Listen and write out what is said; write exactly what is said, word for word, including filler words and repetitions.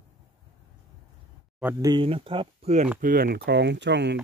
สวัสดีนะครับเพื่อนเพื่อนของช่อง